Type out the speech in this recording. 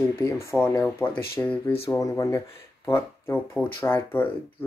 We beat them 4-0, but this year we were only 1-0. But Liverpool tried, but